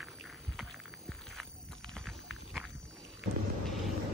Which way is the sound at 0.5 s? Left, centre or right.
Centre.